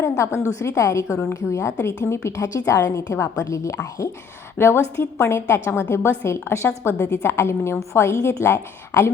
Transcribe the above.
आपण दुसरी तयारी करून घेऊया. तर इथे मी पिठाची चाळण इथे वापरलेली आहे. व्यवस्थितपणे त्याच्यामध्ये बसेल अशाच पद्धतीचा ॲल्युमिनियम फॉईल घेतला आहे.